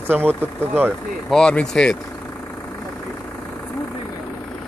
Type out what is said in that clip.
Volt ott az alja? 37.